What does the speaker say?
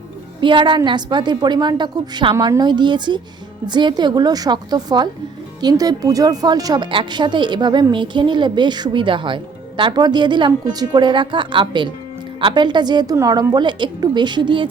পেয়ারা আর নাশপাতির পরিমাণটা খুব সামান্যই দিয়েছি, যেহেতু এগুলো শক্ত ফল, কিন্তু এই পুজোর ফল সব একসাথে এভাবে মেখে নিলে বেশ সুবিধা হয়। তারপর দিয়ে দিলাম কুচি করে রাখা আপেল। আপেলটা যেহেতু নরম বলে একটু বেশি দিয়েছি।